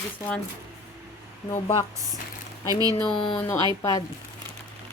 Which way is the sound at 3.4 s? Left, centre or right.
Centre.